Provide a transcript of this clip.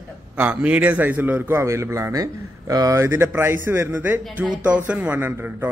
ആ, medium സൈസുള്ളവർക്കും available ആണ്. ഇതിന്റെ പ്രൈസ് വരുന്നത് 2100 കേട്ടോ.